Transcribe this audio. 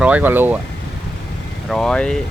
100กว่าโลอ่ะ ร้อย